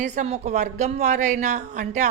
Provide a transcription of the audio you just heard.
కనీసం ఒక వర్గం వారైనా అంటే.